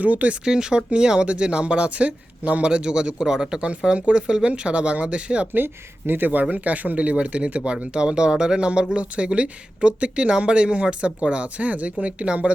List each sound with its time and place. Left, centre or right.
0.0 s speech: right
0.4 s speech: centre
5.5 s speech: right
6.5 s speech: right